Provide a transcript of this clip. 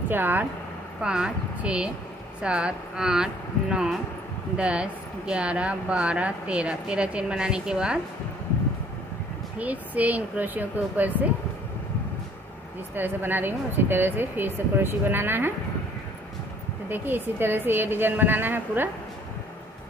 4 5 6 7 8 9 10 11 12 13, 13 chain बनाने के बाद फिर से इन क्रोशियों के ऊपर से जिस तरह से बना रही हूँ उसी तरह से फिर से क्रोशी बनाना है। तो देखिए इसी तरह से ये डिजाइन बनाना है पूरा।